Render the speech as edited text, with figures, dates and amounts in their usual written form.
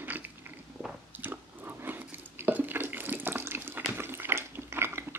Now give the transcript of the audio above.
(no speech)